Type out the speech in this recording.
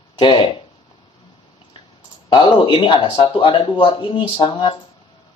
Oke. Lalu ini ada satu, ada dua. Ini sangat